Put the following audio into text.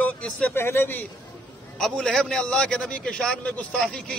इससे पहले भी अबू लहब ने अल्लाह के नबी के शान में गुस्ताखी की।